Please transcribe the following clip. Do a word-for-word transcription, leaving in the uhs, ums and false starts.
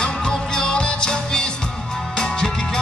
Un copione già visto, c'è chi.